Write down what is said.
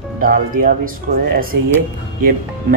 डाल दिया। अब इसको ऐसे ये।